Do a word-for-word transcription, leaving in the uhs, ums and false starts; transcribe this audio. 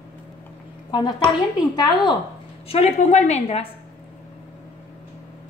Cuando está bien pintado, yo le pongo almendras.